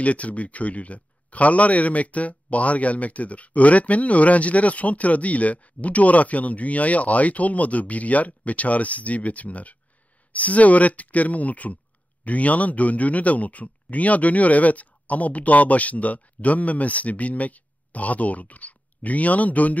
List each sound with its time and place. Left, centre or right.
0.0 s speech: left